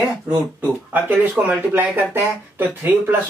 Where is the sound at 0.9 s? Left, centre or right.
Right.